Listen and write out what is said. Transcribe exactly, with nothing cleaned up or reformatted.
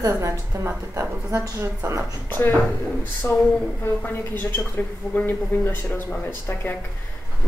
To znaczy tematy tabu? To znaczy, że co na przykład? Czy są według Pani jakieś rzeczy, o których w ogóle nie powinno się rozmawiać, tak jak